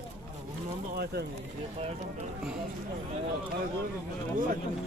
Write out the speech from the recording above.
Bundan da aytaman.